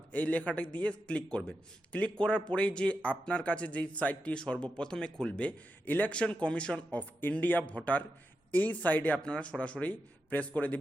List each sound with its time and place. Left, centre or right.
0.1 s speech: centre